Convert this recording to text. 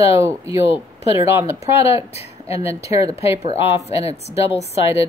So you'll put it on the product and then tear the paper off, and it's double-sided.